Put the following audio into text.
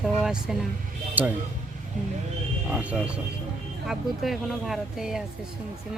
তো আসে না। তাই? হুম। আচ্ছা আচ্ছা আচ্ছা। আব্বু তো এখনো ভারতেই আছে শুনছি।